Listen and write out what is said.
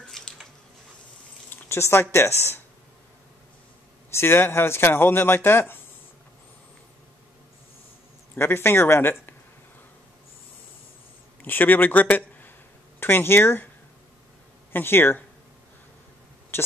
Just like this. See that? How it's kind of holding it like that? Wrap your finger around it. You should be able to grip it between here and here. Just